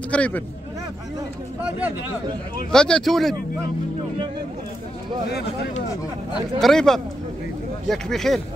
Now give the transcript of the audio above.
تقريبا غادا تولد قريبه، ياك بخير.